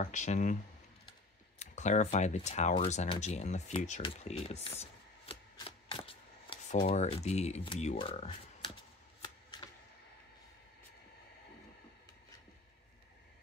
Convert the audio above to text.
Clarify the Tower's energy in the future, please, for the viewer.